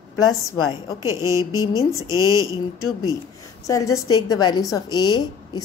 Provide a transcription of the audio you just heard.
plus Y. Okay, AB means A into B. So I'll just take the values of A is